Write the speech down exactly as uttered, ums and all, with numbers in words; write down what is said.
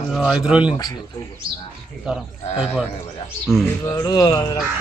ఐదు రోజుల నుంచి జ్వరం, టైఫాయిడ్.